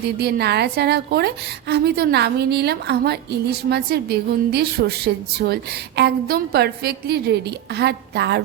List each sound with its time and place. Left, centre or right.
0.2 s a woman's voice: right